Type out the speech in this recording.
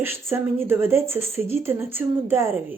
Ж це мені доведеться сидіти на цьому дереві?